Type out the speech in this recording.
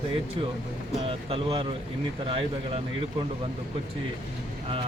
ಹೆಚ್ಚು ತಲವಾರು ಇನ್ನಿತರ ಆಯುಧಗಳನ್ನು ಹಿಡ್ಕೊಂಡು ಬಂದು ಕೊಚ್ಚಿ.